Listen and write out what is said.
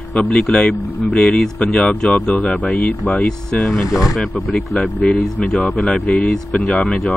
Public libraries Punjab job 2022 में job है। Public libraries में जॉब है। लाइब्रेरीज पंजाब में जॉब।